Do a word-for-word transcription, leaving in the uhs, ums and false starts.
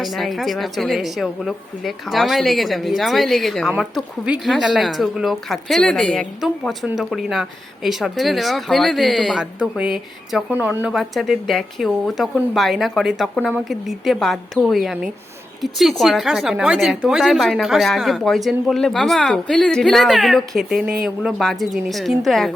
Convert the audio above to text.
না, এই যে এবার চলে এসে ওগুলো খুলে খাওয়া শুরু জামাই লেগে করে দিয়েছে। যাবে, জামাই লেগে যাবে। আমার তো খুবই ঘৃণা খাস না। লাগছে ওগুলো খাচ্ছে বলে। আমি ফেলে দে। একদম পছন্দ করি না এইসব জিনিস ফেলে দে বাবা, ফেলে দে। খাওয়া, কিন্তু বাধ্য হয়ে যখন অন্য বাচ্চাদের দেখে ও তখন বায়না করে, তখন আমাকে দিতে বাধ্য হই আমি। কিচ্ছু করার ছি, ছি, খাস না, থাকে না, মানে এতটাই poison, poison বায়না করে। আগে খাস না। পয়জন বললে বুঝতো বাবা, ফেলে দে, ফেলে যে না দে। ওগুলো খেতে নেই, ওগুলো বাজে জিনিস, কিন্তু ফেলে দে, ফেলে।